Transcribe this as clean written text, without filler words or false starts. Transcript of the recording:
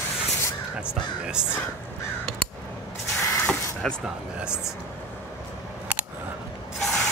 That's not mist. That's not mist.